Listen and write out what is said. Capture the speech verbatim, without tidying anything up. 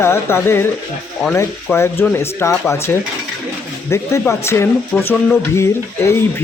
তাদের অনেক কয়েকজন স্টাফ আছে। দেখতেই পাচ্ছেন প্রচণ্ড ভিড়। এই।